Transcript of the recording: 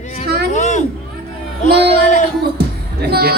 ชั้นมอะไร ใจเย็น